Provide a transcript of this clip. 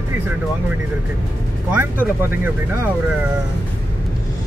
ரெண்டு வாங்க வேண்டியது இருக்குது. கோயம்புத்தூரில் பார்த்தீங்க அப்படின்னா ஒரு